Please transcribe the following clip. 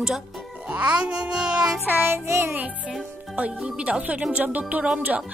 Annene yalan söylediğin için. Ay bir daha söylemeyeceğim doktor amca.